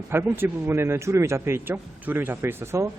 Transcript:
발꿈치 부분에는 주름이 잡혀 있죠? 주름이 잡혀 있어서.